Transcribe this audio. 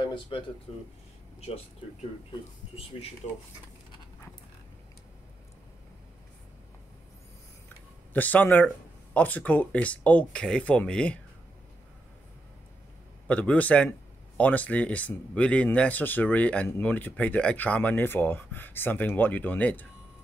It's better to just to switch it off. The Suhner optical is okay for me, but the Wheelson honestly is really necessary and no need to pay the extra money for something what you don't need.